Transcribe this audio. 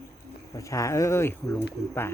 พ่อชาเอ้ย คุณลุงคุณป้า